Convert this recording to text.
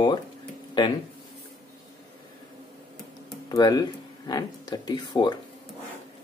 4, 10, 12 and 34.